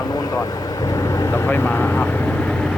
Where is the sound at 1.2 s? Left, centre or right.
Left.